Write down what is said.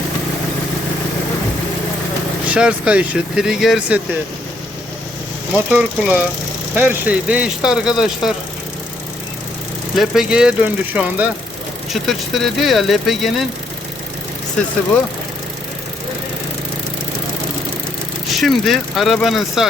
Şarj kayışı, triger seti, motor kulağı, her şey değişti arkadaşlar. LPG'ye döndü şu anda. Çıtır çıtır ediyor ya, LPG'nin sesi bu. Şimdi arabanın sahibi.